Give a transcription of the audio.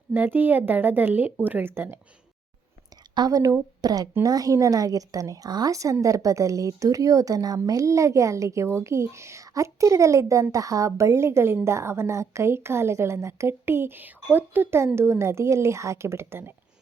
ನದಿಯ ದಡದಲ್ಲಿ ಉರುಳ್ತಾನೆ. ಅವನು ಪ್ರಜ್ಞಾಹೀನನಾಗಿರ್ತಾನೆ. ಆ ಸಂದರ್ಭದಲ್ಲಿ ದುರ್ಯೋಧನ ಮೆಲ್ಲಗೆ ಅಲ್ಲಿಗೆ ಹೋಗಿ ಹತ್ತಿರದಲ್ಲಿದ್ದಂತಹ ಬಳ್ಳಿಗಳಿಂದ ಅವನ ಕೈಕಾಲುಗಳನ್ನು ಕಟ್ಟಿ ಹೊತ್ತು ತಂದು ನದಿಯಲ್ಲಿ ಹಾಕಿಬಿಡ್ತಾನೆ.